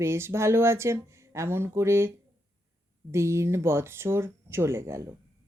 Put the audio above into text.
বেশ ভালো আছেন। এমন করে দিন বৎসর চলে গেল।